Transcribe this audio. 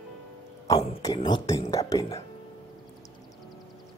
aunque no tenga pena.